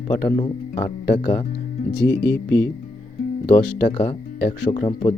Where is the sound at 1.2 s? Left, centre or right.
Centre.